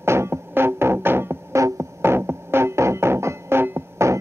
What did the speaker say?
(no speech)